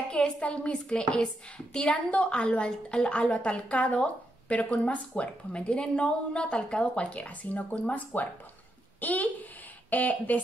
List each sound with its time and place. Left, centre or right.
0.1 s speech: left
2.0 s a woman's voice: left